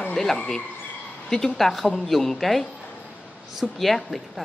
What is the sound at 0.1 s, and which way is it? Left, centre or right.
A woman's voice, centre.